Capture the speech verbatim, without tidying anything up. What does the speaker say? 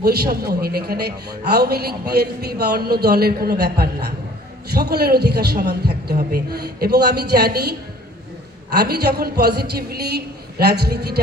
বৈষম্যহীন, এখানে আওয়ামী লীগ, বিএনপি বা অন্য দলের কোনো ব্যাপার না, সকলের অধিকার সমান থাকতে হবে। এবং আমি জানি, আমি যখন পজিটিভলি রাজনীতিটা